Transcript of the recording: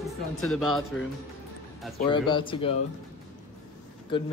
He's gone to the bathroom. We're That's true. about to go. Good.